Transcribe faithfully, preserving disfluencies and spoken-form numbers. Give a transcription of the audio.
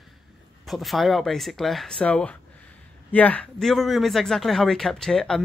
put the fire out basically. So yeah, the other room is exactly how we kept it, and